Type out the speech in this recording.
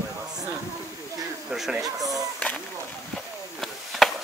思います。よろしくお願いします。